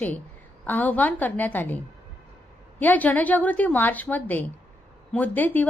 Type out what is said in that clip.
आवाहन करण्यात आले. या जनजागृती मार्चमध्ये मुद्दे.